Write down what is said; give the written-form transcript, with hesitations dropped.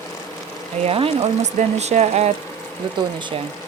Ayan, almost done na siya at luto na siya.